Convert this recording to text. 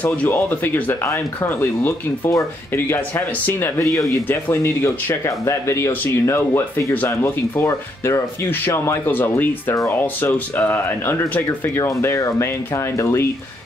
Told you all the figures that I am currently looking for. If you guys haven't seen that video, you definitely need to go check out that video so you know what figures I'm looking for. There are a few Shawn Michaels Elites. There are also an Undertaker figure on there, a Mankind Elite,